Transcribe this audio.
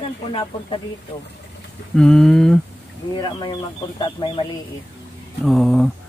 Yan po napunta dito. Bihira man yung magpunta at may maliit. Oo.